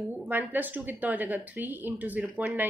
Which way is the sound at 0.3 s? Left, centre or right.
Right.